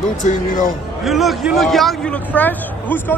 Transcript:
New team, you know. You look young, you look fresh. Who's coaching?